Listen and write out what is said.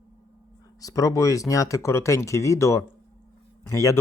Спробую зняти коротеньке відео. Я